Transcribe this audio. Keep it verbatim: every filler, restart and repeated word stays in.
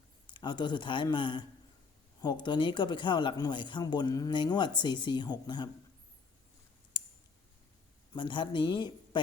เอาตัวสุดท้ายมา หก ตัวนี้ก็ไปเข้าหลักหน่วยข้างบนในงวด สี่สี่หก นะครับ บรรทัดนี้